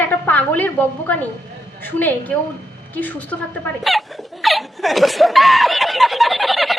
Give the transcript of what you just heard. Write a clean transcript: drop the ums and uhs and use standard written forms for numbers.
একটা পাগলের বকবকানি শুনে কেউ কি সুস্থ থাকতে পারে?